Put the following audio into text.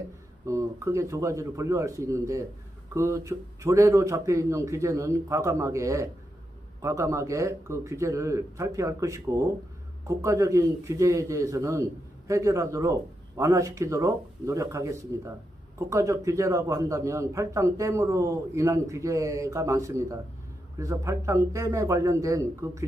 크게 두 가지로 분류할 수 있는데, 그 조례로 잡혀 있는 규제는 과감하게 그 규제를 탈피할 것이고, 국가적인 규제에 대해서는 해결하도록 완화시키도록 노력하겠습니다. 국가적 규제라고 한다면 팔당댐으로 인한 규제가 많습니다. 그래서 팔당댐에 관련된 그